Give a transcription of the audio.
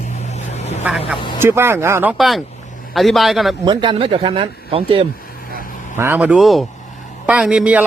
ชื่อป้างครับ ชื่อป้างอ้าวน้องป้าง อธิบายกันหน่อยเหมือนกันไหมกับคันนั้น ของเจมส์ มาดู ป้างนี่มีอะไร